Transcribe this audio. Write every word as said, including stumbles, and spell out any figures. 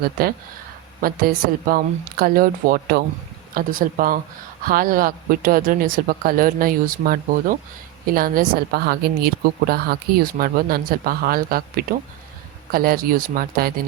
ಆಗುತ್ತೆ. ಮತ್ತು ಸ್ವಲ್ಪ ಕಲರ್ಡ್ ವಾಟರ್, ಅದು ಸ್ವಲ್ಪ ಹಾಲಿಗೆ ಹಾಕ್ಬಿಟ್ಟು ಆದರೂ ನೀವು ಸ್ವಲ್ಪ ಕಲರ್ನ ಯೂಸ್ ಮಾಡ್ಬೋದು, ಇಲ್ಲಾಂದರೆ ಸ್ವಲ್ಪ ಹಾಗೆ ನೀರಿಗೂ ಕೂಡ ಹಾಕಿ ಯೂಸ್ ಮಾಡ್ಬೋದು. ನಾನು ಸ್ವಲ್ಪ ಹಾಲಿಗೆ ಹಾಕ್ಬಿಟ್ಟು ಕಲರ್ ಯೂಸ್ ಮಾಡ್ತಾಯಿದ್ದೀನಿ.